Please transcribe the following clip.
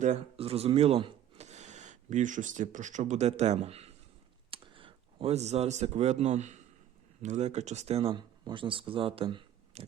Зрозуміло більшості, про що буде тема. Ось зараз, як видно, невелика частина, можна сказати, як